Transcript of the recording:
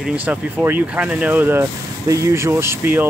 Stuff before, you kind of know the usual spiel.